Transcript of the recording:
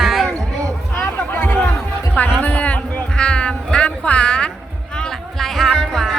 าย ขวัญเมือง อาร์มขวา ลายอาร์มขวา